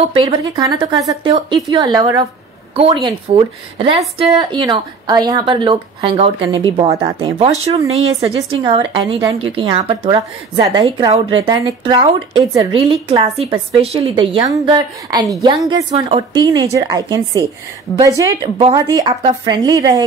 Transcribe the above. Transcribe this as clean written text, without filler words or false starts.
तो पेट भर के खाना तो खा सकते हो if you are lover of Korean food. Rest यहाँ पर लोग हैंग आउट करने भी बहुत आते हैं। वॉशरूम नहीं है, suggesting our any time, क्योंकि यहाँ पर थोड़ा ज्यादा ही क्राउड रहता है। And crowd it's a really classy, specially the younger and youngest one और teenager I can say. Budget बहुत ही आपका फ्रेंडली रहेगा।